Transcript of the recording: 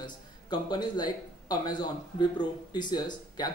Companies like Amazon, Wipro, TCS, Cap.